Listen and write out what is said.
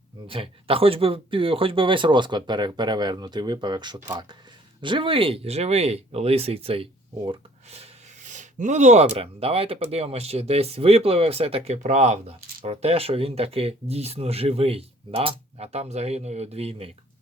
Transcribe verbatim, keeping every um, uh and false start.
Та хоч би, хоч би весь розклад пере, перевернутий випав, якщо так. Живий, живий, лисий цей орк. Ну добре, давайте подивимося, чи десь випливе все-таки правда про те, що він таки дійсно живий, да? А там загинув двійник.